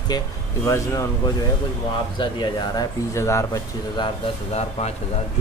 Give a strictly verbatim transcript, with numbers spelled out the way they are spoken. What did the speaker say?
के एवज़ में उनको जो है कुछ मुआवजा दिया जा रहा है, बीस हज़ार, पच्चीस हज़ार, दस हज़ार, पाँच हज़ार।